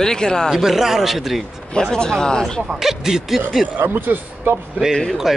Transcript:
Ben ik raar? Je bent raar als je drinkt. Jij bent raar. Kijk dit, dit, dit. Hij moet zijn stap Nee, hoe kan je